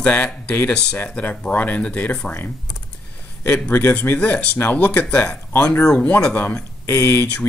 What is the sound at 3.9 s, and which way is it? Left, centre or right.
Speech, left.